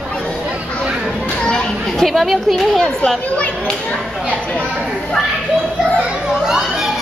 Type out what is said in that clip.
Okay, Mommy will clean your hands, love.